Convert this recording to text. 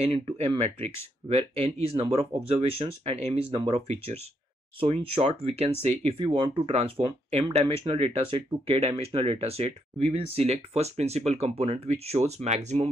N into M matrix, where n is number of observations and m is number of features. So in short, we can say if we want to transform m-dimensional dataset to k-dimensional dataset, we will select first principal component which shows maximum